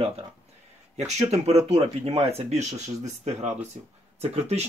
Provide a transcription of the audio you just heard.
Якщо температура піднімається більше 60 градусів, це критичний.